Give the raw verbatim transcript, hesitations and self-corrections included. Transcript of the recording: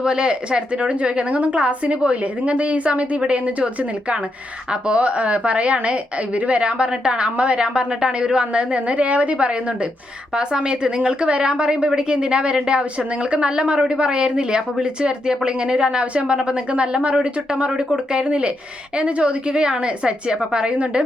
അതുപോലെ ശരത്തിനോടും ചോദിക്കുക, നിങ്ങളൊന്നും ക്ലാസ്സിന് പോയില്ലേ, നിങ്ങളെന്താ ഈ സമയത്ത് ഇവിടെ എന്ന് ചോദിച്ച് നിൽക്കാണ്. അപ്പോൾ പറയാണ്, ഇവർ വരാൻ പറഞ്ഞിട്ടാണ്, അമ്മ വരാൻ പറഞ്ഞിട്ടാണ് ഇവർ വന്നതെന്ന് രേവതി പറയുന്നുണ്ട്. അപ്പോൾ ആ സമയത്ത് നിങ്ങൾക്ക് വരാൻ പറയുമ്പോൾ ഇവിടേക്ക് എന്തിനാ വരേണ്ട ആവശ്യം, നിങ്ങൾക്ക് നല്ല മറുപടി പറയായിരുന്നില്ലേ? അപ്പോൾ വിളിച്ചു വരുത്തിയപ്പോൾ ഇങ്ങനെ ഒരു അനാവശ്യം പറഞ്ഞപ്പോൾ നിങ്ങൾക്ക് നല്ല മറുപടി ചുട്ട മറുപടി കൊടുക്കായിരുന്നില്ലേ എന്ന് ചോദിക്കുകയാണ് സച്ചി. അപ്പോൾ പറയുന്നുണ്ട്.